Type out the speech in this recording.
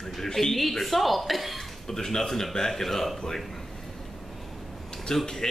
Like, there's heat, It needs salt. But there's nothing to back it up. Like, it's okay.